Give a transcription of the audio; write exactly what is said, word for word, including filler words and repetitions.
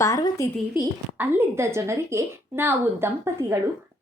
ಪಾರ್ವತಿ ದೇವಿ ಅಲ್ಲಿದ್ದ ಜನರಿಗೆ, ನಾವು ದಂಪತಿಗಳು.